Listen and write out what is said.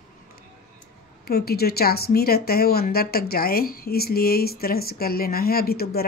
क्योंकि जो चाशनी रहता है वो अंदर तक जाए, इसलिए इस तरह से कर लेना है। अभी तो गर्म।